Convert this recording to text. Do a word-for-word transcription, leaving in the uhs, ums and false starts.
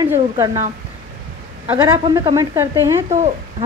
ज़रूर करना। अगर आप हमें कमेंट करते हैं तो।